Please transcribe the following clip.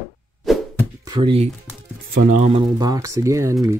Pretty phenomenal box again.